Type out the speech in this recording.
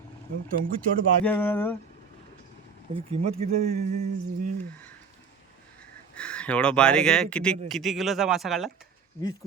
मग तंगू तेवढं बारी आहे, त्याची किंमत किती आहे? एवढा बारीक आहे. किती किती किलोचा मासा काढलात? 20.